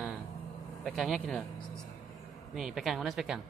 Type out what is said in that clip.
Nah, pegangnya gini loh. Nih, pegang, Mas, pegang.